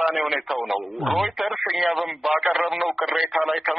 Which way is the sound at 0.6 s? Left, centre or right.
Centre.